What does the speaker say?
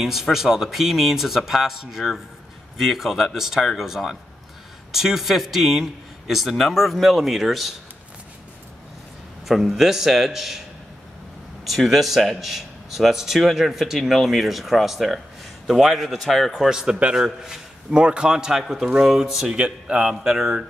First of all, the P means it's a passenger vehicle that this tire goes on. 215 is the number of millimeters from this edge to this edge. So that's 215 millimeters across there. The wider the tire, of course, the better, more contact with the road, so you get better.